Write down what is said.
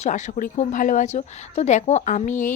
আশা করি খুব ভালো আছো। তো দেখো, আমি এই